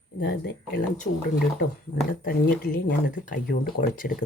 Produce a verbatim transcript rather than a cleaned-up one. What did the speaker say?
ഇതായത് ഇളം ചൂടുണ്ട് കേട്ടോ, നല്ല തണിഞ്ഞിട്ടില്ലേ. ഞാനത് കൈ കൊണ്ട് കുഴച്ചെടുക്കും.